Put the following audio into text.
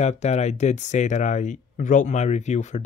Except that I did say that I wrote my review for